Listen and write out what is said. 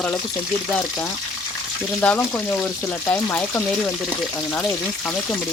ஓரளவுக்கு செஞ்சுட்டு தான் இருக்கேன். இருந்தாலும் கொஞ்சம் ஒரு சில டைம் மயக்கம் மாரி வந்துடுது. அதனால் எதுவும் சமைக்க முடியல.